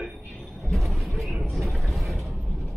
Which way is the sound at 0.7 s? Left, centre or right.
Centre.